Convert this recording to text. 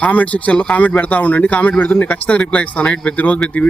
Comment సెక్షన్లో comment పెడతా ఉండండి. కామెంట్ పెడుతుంటే నేను ఖచ్చితంగా రిప్లై ఇస్తాను. నైట్ ప్రతిరోజు ప్రతి.